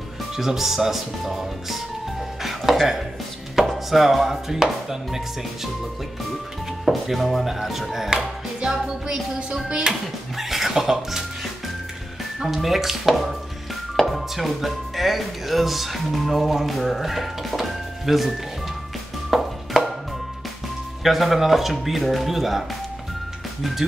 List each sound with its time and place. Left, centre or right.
0.4 s speech: centre
2.4 s music: centre
3.6 s chopping: centre
3.9 s speech: centre
6.8 s speech: centre
8.7 s speech: centre
10.3 s speech: centre
12.6 s speech: centre
19.3 s music: centre
21.0 s speech: centre